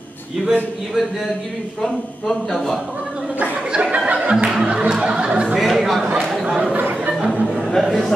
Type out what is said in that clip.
Even they are giving from Java. Very hard. That is.